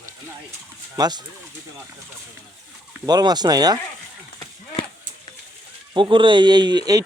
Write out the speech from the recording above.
মাছ বড় মাছ নাই না পুকুরে? এই এই।